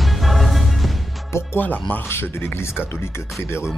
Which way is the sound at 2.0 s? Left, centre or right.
Left.